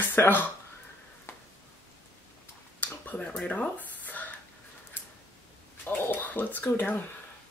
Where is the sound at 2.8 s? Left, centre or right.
Left.